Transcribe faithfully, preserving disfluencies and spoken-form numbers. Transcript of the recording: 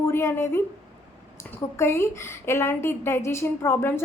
పూరి అనేది కుక్ అయ్యి ఎలాంటి డైజెషన్ ప్రాబ్లమ్స్.